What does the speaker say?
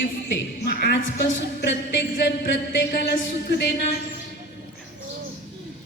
Gift आहे. मग आजपासून प्रत्येक जण प्रत्येकाला सुख देणार.